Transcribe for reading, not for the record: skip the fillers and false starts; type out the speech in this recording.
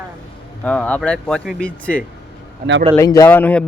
હા, આપણે પાંચમી બીજ છે અને આપણે લઈને જવાનું છે.